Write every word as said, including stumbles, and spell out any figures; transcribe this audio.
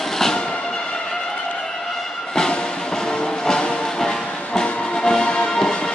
(no speech)